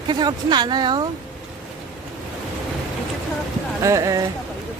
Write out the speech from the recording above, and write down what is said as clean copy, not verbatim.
그렇게 차갑진 않아요. 그렇게 차갑진 않아요. 예, 예.